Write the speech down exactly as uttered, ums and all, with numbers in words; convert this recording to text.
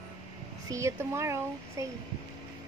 See you tomorrow. Say.